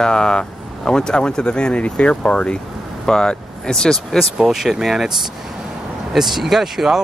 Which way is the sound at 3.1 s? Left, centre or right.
Centre.